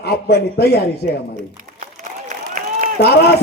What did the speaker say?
આપવાની તૈયારી છે અમારી. તારા.